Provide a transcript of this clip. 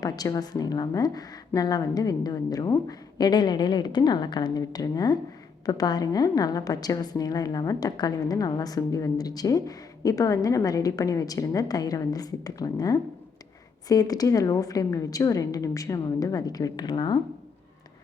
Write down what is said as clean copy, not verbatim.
பச்சை வாசனை இல்லாமல் நல்லா வந்து வெந்து வந்துடும். இடையில இடையில எடுத்து நல்லா கலந்து விட்டுருங்க. இப்போ பாருங்கள், நல்லா பச்சை வாசனையெல்லாம் இல்லாமல் தக்காளி வந்து நல்லா சுண்டி வந்துருச்சு. இப்போ வந்து நம்ம ரெடி பண்ணி வச்சுருந்த தயிரை வந்து சேர்த்துக்கலாங்க. சேர்த்துட்டு இதை லோ ஃப்ளேமில் வச்சு ஒரு 2 நிமிஷம் நம்ம வந்து வதக்கி விட்டுறலாம்.